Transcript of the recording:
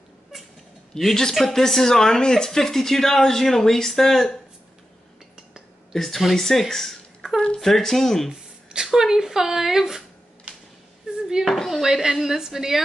You just put this is on me? It's $52. You're going to waste that? It's 26. Close. 13. 25. This is a beautiful way to end this video.